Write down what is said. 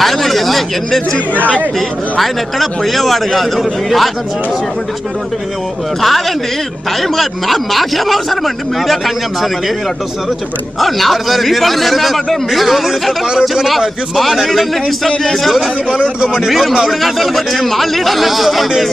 ఆయన NSC protect, ఆయన ఎక్కడ పోయేవాడు కాదు. కాదండి, టైం మాకేం అవసరం అండి మీడియా కన్జంప్షన్ కి? మీరు 3 గంటలకు వచ్చి మా లీడర్ని డిస్టర్బ్ చేశారు. మీరు 3 గంటలకు వచ్చి మా లీడర్ని డిస్టర్బ్.